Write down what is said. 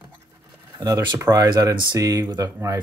Another surprise I didn't see when I